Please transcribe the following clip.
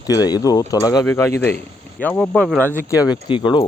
ಇದು ತೊಲಗಬೇಕಾಗಿದೆ. ಯಾವೊಬ್ಬ ರಾಜಕೀಯ ವ್ಯಕ್ತಿಗಳು.